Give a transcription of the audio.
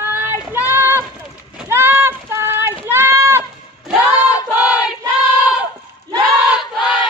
Left, left, left, left, left, left.